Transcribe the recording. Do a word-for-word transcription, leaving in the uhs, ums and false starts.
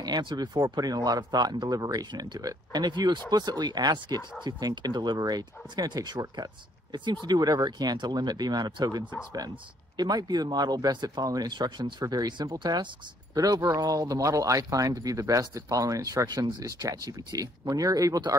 Answer before putting a lot of thought and deliberation into it. And if you explicitly ask it to think and deliberate, it's gonna take shortcuts. It seems to do whatever it can to limit the amount of tokens it spends. It might be the model best at following instructions for very simple tasks, but overall, the model I find to be the best at following instructions is ChatGPT. When you're able to